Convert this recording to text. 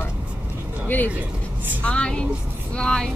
Really. Eins, zwei.